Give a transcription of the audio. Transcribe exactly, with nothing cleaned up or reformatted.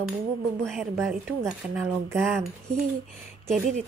Bumbu-bumbu herbal itu nggak kena logam. Hihi. Jadi di